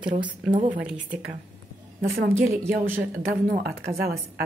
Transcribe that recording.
Рост нового листика. На самом деле я уже давно отказалась от